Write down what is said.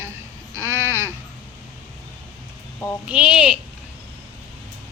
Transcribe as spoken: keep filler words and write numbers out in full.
Mm. Pogi.